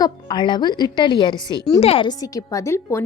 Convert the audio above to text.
Cup அளவு இட்டலி அரிசி. இந்த அரிசிக்கு பதில்.